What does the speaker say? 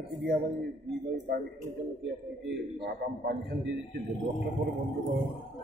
বিয়ে বাড়ির পারমিশনের জন্য কি আপনাকে পারমিশন দিয়ে দিচ্ছেন যে 10টার পরে বন্ধ করা?